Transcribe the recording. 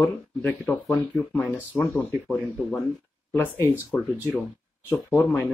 Bracket of 1 cube minus 124 into 1 plus a is equal to 0. So 4 minus